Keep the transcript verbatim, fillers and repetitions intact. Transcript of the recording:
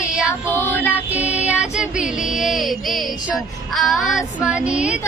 আপনাকে আজ বিলিয়ে দেশ আসমানি।